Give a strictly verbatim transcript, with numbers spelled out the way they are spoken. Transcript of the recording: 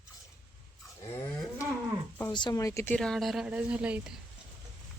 पावसामुळे किती राडा राडा झाला इथे.